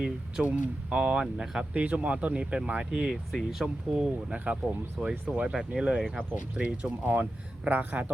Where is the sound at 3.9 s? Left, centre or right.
Centre.